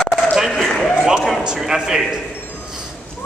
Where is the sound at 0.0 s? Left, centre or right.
Centre.